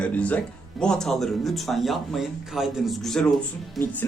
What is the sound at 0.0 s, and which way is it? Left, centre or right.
Speech, centre.